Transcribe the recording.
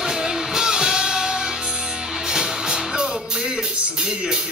No me, it's me.